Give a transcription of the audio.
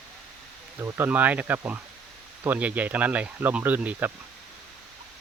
ดูต้นไม้นะครับผม ต้นใหญ่ๆทั้งนั้นเลยร่มรื่นดีครับ